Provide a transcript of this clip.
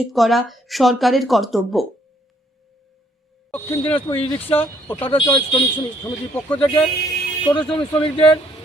করা সরকারের কর্তব্য। দক্ষিণ দিনাজপুর ই রিক্সা ও টাটা চালক শ্রমিক সমিতির পক্ষ থেকে টোটো শ্রমিকদের।